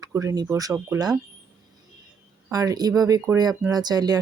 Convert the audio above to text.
করে নিব সবগুলা। আর এভাবে করে আপনারা চাইলে।